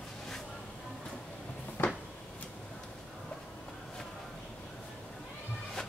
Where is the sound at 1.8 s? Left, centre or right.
Left.